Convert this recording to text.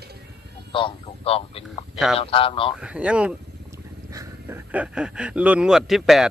ถูกต้อง ถูกต้อง เป็น ครับ แนวทางเนาะ ยัง ลุ้นงวดที่